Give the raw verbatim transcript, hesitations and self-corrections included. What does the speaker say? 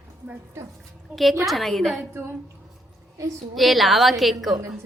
But cake ಚೆನ್ನಾಗಿದೆ. ಆಯ್ತು. ಏ, ಲಾವಾ ಕೇಕು.